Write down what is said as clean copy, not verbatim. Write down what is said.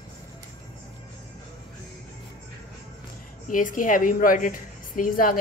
ये इसकी heavy embroidered sleeves आ गई।